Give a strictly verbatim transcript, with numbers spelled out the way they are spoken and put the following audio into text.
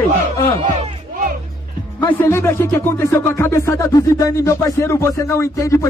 Ah. Mas você lembra o que, que aconteceu com a cabeçada do Zidane, meu parceiro? Você não entende, pois.